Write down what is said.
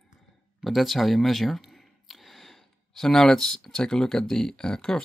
But that's how you measure. So now let's take a look at the curved.